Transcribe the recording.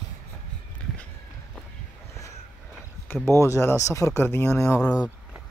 کہ بہت زیادہ سفر کردیاں نیں اور۔